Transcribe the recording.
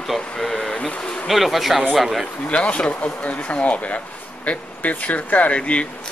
Noi lo facciamo, guarda, la nostra diciamo, opera è per cercare di